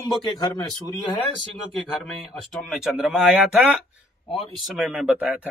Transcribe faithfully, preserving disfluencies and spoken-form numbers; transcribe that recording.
कुंभ के घर में सूर्य है, सिंह के घर में अष्टम में चंद्रमा आया था और इस समय मैं बताया था।